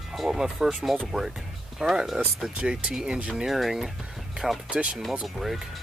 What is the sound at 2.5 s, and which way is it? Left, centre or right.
Speech, right.